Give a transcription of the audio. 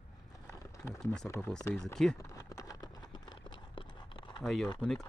Vou aqui mostrar pra vocês aqui. Aí, ó, conectei.